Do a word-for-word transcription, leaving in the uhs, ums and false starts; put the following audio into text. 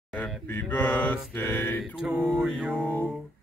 Happy Birthday to you.